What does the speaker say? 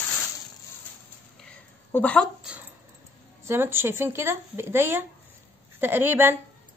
وبحط زي ما أنتم شايفين كده بايديا تقريبا.